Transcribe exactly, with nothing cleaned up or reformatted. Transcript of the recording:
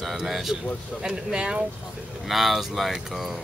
Last year. And now? Now it's like um,